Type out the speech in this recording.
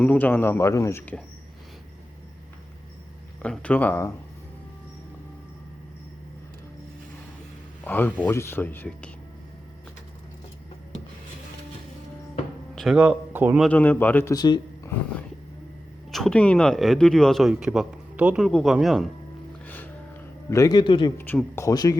운동장 하나 마련해 줄게. 아유, 들어가. 아유, 멋있어 이 새끼. 제가 그 얼마 전에 말했듯이 초딩이나 애들이 와서 이렇게 막 떠들고 가면 레게들이 좀 거시기.